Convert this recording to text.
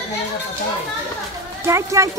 ¿Qué hay, qué hay?